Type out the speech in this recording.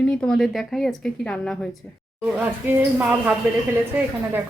তোমাদের দেখাই আজকে কি রান্না হয়েছে। তো আজকে মা ভাত বেড়ে ফেলেছে, এখানে দেখো।